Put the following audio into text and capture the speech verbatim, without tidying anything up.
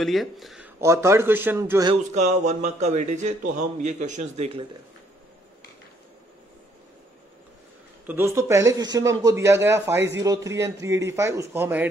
है और third question जो है उसका वन मार्क का वेटेज है, तो हम ये क्वेश्चंस देख लेते हैं। तो दोस्तों पहले क्वेश्चन में हमको दिया गया five zero three and three eighty five, उसको हम ऐड।